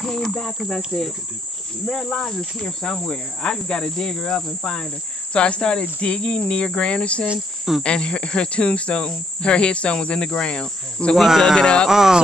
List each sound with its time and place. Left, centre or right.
0.0 s speech: centre
1.9 s cricket: centre
11.1 s speech: centre
11.5 s cricket: left
11.9 s music: centre